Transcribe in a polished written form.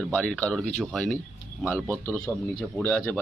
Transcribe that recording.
বাড়ির কারোর কিছু হয়নি, মালপত্র সব নিচে পড়ে আছে।